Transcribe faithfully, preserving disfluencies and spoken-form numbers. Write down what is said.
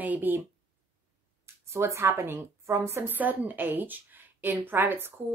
Maybe. So what's happening from some certain age in private school?